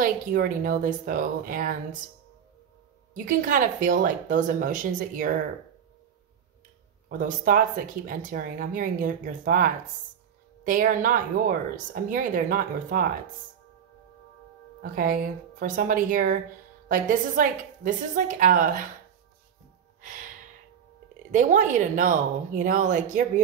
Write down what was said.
Like you already know this though, and you can kind of feel like those emotions that you're, or those thoughts that keep entering. I'm hearing your thoughts. They are not yours. I'm hearing they're not your thoughts. Okay. For somebody here, like this is like, they want you to know, like you're beautiful.